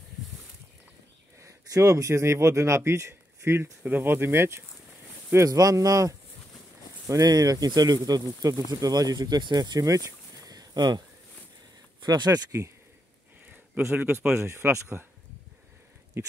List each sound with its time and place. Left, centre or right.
1.4 s a man's voice: right
3.8 s speech: right
5.5 s speech: right
9.8 s a sound: right
12.0 s speech: right
13.8 s speech: right